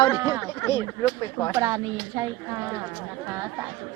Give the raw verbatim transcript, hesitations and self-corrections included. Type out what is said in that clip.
นี่ลุกไปก่อน คุณปราณีใช่ค่ะนะคะสาธุ